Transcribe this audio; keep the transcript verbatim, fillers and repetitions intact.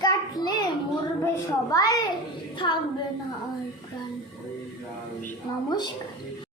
কাটলে মরবে সবাই, থাকবে না আর প্রাণ। নমস্কার।